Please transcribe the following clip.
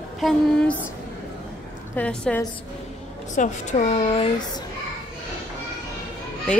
Pens, purses, soft toys.